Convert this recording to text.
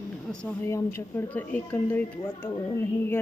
असं आहे आमच्याकडचं एकंदरीत वातावरण. ही.